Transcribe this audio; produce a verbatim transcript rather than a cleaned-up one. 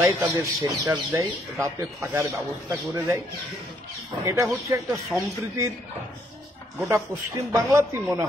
তাদের শেল্টার দেয়, রাতে থাকার ব্যবস্থা করে দেয়। এটা হচ্ছে একটা সম্প্রীতির, গোটা পশ্চিম বাংলাতেই মনে।